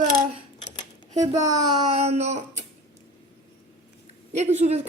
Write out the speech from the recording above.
Chyba, no. Jakoś.